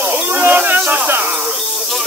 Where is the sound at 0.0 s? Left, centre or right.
Right.